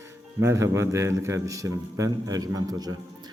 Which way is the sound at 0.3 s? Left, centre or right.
Centre.